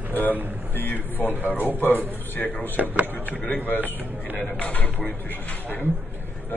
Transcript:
Die von Europa sehr große Unterstützung kriegen, weil es in einem anderen politischen System.